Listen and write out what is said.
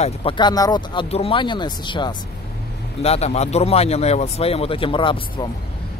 Пока народ одурманенный сейчас, да, там, одурманенный вот своим вот этим рабством.